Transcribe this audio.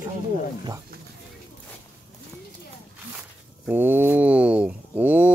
오, 오.